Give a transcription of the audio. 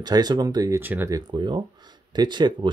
자위소병대에 의해 진화됐고요. 대책으로.